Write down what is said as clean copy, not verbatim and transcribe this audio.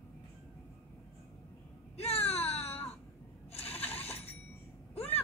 No. Una.